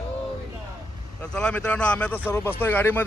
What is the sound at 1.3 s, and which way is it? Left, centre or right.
Speech, centre.